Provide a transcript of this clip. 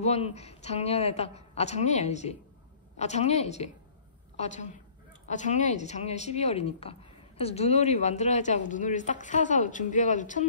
번 작년에 딱, 아 작년이 아니지. 아 작년이지. 작년이지. 작년 12월이니까. 그래서 눈오리 만들어야지 하고 눈오리 딱 사서 준비해가지고 첫.